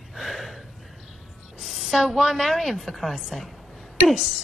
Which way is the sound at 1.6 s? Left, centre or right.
Centre.